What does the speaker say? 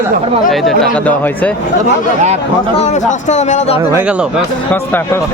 এই যে টাকা দেওয়া হয়েছে, হয়ে গেল। সস্তা।